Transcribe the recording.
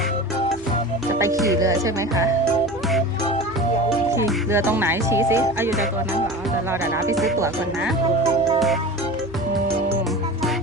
จะไปขี่เรือใช่ไหมคะ ขี่เรือตรงไหนชี้สิเอาอยู่แต่ตัวนั้นเหรอแต่รอเดี๋ยวเราไปซื้อตั๋วก่อนนะ